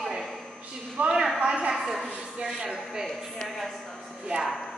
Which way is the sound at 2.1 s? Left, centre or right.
Centre.